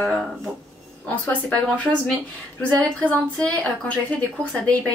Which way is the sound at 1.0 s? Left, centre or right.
Centre.